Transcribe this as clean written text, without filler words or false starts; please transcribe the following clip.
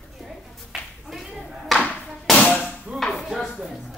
Who? Justin.